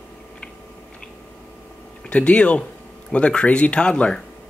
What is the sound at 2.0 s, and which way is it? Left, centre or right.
Speech, centre.